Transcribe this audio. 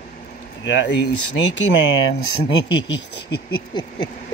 Yeah, sneaky man, sneaky.